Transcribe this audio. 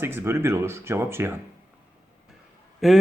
8 bölü 1 olur. Cevap Ceyhan.